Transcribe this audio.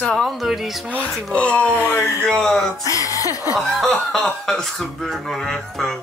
Zijn hand door die smoothie bowl. Oh my god. Het gebeurt nog echt ook.